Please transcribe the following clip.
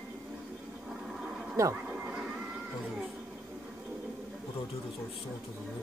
No. What I did is I sorted the